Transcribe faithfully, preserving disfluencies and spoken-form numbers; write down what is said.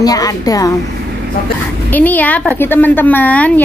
Ada. Ini ya bagi teman-teman.